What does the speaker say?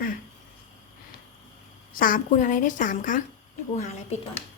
3คูณอะไรได้3คะเดี๋ยวครูหาอะไรปิดก่อน